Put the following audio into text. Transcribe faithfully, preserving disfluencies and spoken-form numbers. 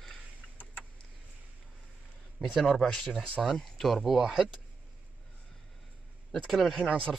مئتين وأربعة وعشرين حصان، توربو واحد. نتكلم الحين عن صرف.